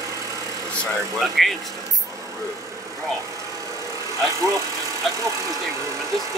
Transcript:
The same way. A gangster. On the real. Raw. I grew up in this neighborhood, man. This